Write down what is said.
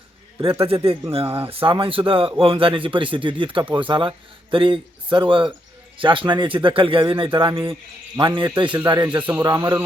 प्रेताचे ते सामानसुद्धा वाहून जाण्याची परिस्थिती होती, इतका पाऊस आला. तरी सर्व शासनाने याची दखल घ्यावी, नाहीतर आम्ही माननीय तहसीलदार यांच्यासमोर आमरण.